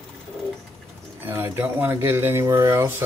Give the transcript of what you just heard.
And I don't want to get it anywhere else.